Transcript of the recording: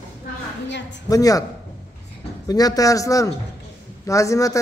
Bunyod. Bunyod. Bunyod tayyorsizlarmi? Nazima.